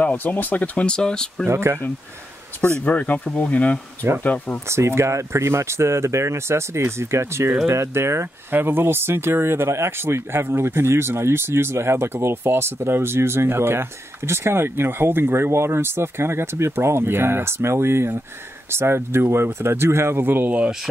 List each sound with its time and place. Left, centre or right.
0.0 s speech: left
1.5 s speech: right
2.8 s speech: left
4.6 s speech: right
8.5 s speech: right